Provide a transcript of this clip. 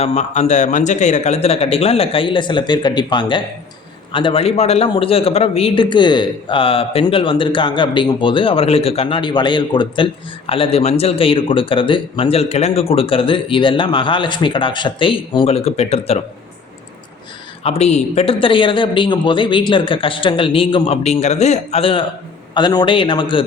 அந்த மஞ்சள் கயிறை கழுத்தில் கட்டிக்கலாம், இல்லை கையில் சில பேர் கட்டிப்பாங்க. அந்த வழிபாடெல்லாம் முடிஞ்சதுக்கப்புறம் வீட்டுக்கு பெண்கள் வந்திருக்காங்க அப்படிங்கும்போது அவர்களுக்கு கண்ணாடி வளையல் கொடுத்தல் அல்லது மஞ்சள் கயிறு கொடுக்கறது, மஞ்சள் கிழங்கு கொடுக்கறது, இதெல்லாம் மகாலட்சுமி கடாட்சத்தை உங்களுக்கு பெற்றுத்தரும். அப்படி பெற்றுத்தருகிறது அப்படிங்கும் போதே வீட்டில் இருக்க கஷ்டங்கள் நீங்கும் அப்படிங்கிறது அதனோட நமக்கு.